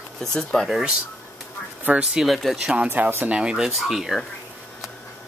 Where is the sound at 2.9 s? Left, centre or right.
Right.